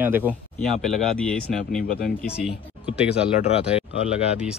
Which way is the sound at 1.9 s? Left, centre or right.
Left.